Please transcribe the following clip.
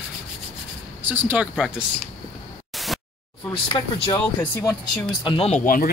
Let's do some target practice. For respect for Joe, because he wanted to choose a normal one, we're